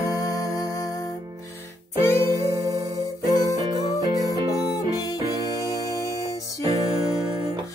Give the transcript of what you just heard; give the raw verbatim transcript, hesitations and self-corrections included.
Tita kota bomi Yesu.